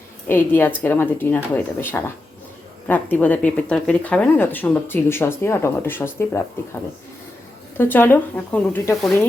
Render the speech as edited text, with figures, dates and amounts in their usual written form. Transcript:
এই দিয়ে আজকের আমাদের ডিনার হয়ে যাবে সারা। প্রাপ্তি বোধহয় পেঁপের তরকারি খাবে না, যত সম্ভব চিলি সস দিয়ে বা টমেটো সস দিয়ে প্রাপ্তি খাবে। তো চলো এখন রুটিটা করে নিই।